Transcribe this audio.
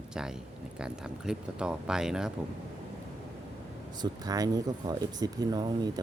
ใจในการทำคลิปต่อๆไปนะครับผม สุดท้ายนี้ก็ขอ FC พี่น้องมีแต่